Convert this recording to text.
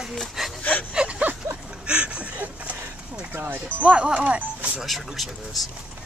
Oh my god. What? I should record some of this.